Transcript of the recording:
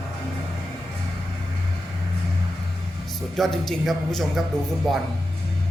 สุดยอดจริง ๆ ครับคุณผู้ชมครับดูฟุตบอล